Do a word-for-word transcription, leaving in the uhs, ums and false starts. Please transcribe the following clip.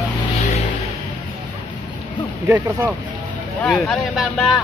Nggih, kersa. Ya, mari Mbak-mbak.